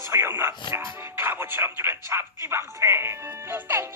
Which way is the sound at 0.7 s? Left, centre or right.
Right.